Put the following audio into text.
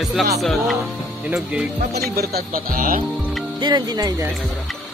Lacson. Inugig. Mapalibertad pa ta? Di na, di na, di na.